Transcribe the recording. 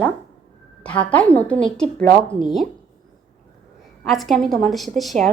ঢাকায় নতুন একটি ব্লগ নিয়ে। আজকে আমি তোমাদের সাথে শেয়ার।